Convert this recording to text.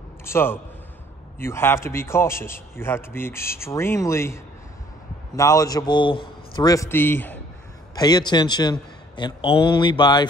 So you have to be cautious. You have to be extremely knowledgeable, thrifty, pay attention, and only buy